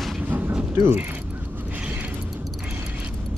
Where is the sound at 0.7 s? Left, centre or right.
Right.